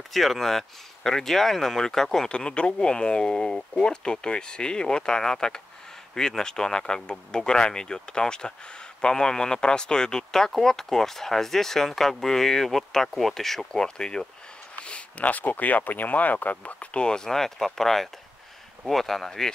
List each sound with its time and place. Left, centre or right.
0.1 s speech: centre
2.3 s speech: left; by 13.7 s centre
13.7 s speech: centre
14.9 s speech: left
16.9 s speech: left